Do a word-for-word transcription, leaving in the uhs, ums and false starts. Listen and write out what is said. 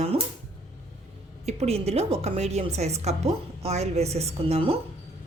ఇప్పుడు ఇందులో ఒక medium size cup oil వేసేసుకుందాము.